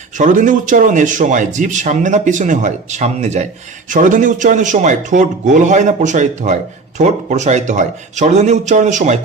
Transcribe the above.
স্বরধ্বনি উচ্চারণের সময় জিভ সামনে না পেছনে হয়? সামনে যায়। স্বরধ্বনি উচ্চারণের সময় ঠোঁট গোল হয় না প্রসারিত হয়? ঠোঁট প্রসারিত হয়। স্বরধ্বনি উচ্চারণের সময়।